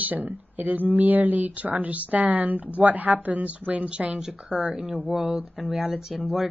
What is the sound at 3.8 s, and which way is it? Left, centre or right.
Speech, right.